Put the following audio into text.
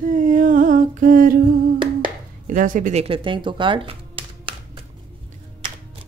दया करो। इधर से भी देख लेते हैं एक दो कार्ड।